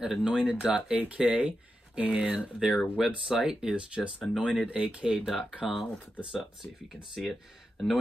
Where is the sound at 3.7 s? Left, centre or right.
Right.